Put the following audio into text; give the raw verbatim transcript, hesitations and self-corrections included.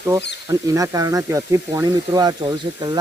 તો અને એના કારણે ત્યાંથી પાણી મિત્રો આ ચોવીસે કલાક.